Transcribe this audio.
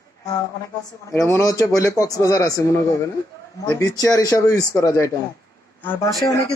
অনেক আছে, এটা মনে হচ্ছে বলে কক্সবাজার আছে মনে করবে না, যে বিচ চেয়ার হিসাবে ইউজ করা যায় এটা। আর বাসায় অনেকে।